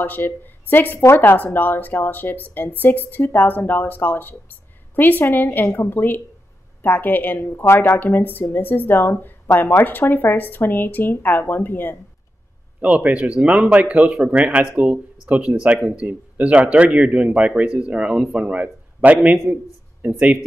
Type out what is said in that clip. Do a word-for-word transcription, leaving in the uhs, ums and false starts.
Scholarship, six four thousand dollar scholarships, and six two thousand dollar scholarships. Please turn in and complete packet and required documents to Missus Doan by March twenty-first, twenty eighteen at one P M Hello, Pacers. The mountain bike coach for Grant High School is coaching the cycling team. This is our third year doing bike races and our own fun rides. Bike maintenance and safety.